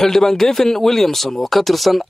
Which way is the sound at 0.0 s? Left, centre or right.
Centre.